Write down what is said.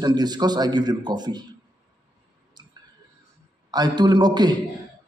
And discuss, I give them coffee. I told him, okay.